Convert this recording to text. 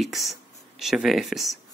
X שווה 0.